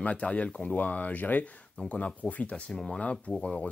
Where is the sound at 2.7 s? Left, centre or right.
Centre.